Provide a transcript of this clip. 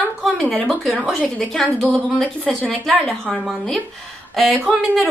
Kombinlere bakıyorum. O şekilde kendi dolabımdaki seçeneklerle harmanlayıp kombinler.